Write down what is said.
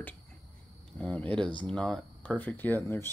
It is not perfect yet, and there's